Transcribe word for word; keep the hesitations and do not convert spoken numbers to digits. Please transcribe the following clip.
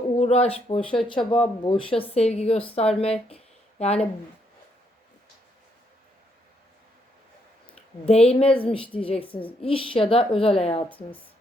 Uğraş, boşa çaba, boşa sevgi göstermek. Yani değmezmiş diyeceksiniz. İş ya da özel hayatınız.